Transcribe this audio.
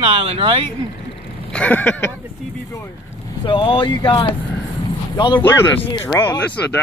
Island, right? The CB boy. So all you guys, y'all are Look at this here. Drone. This is a